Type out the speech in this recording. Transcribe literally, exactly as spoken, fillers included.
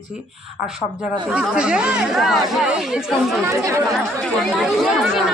আর সব জায়গাতেই।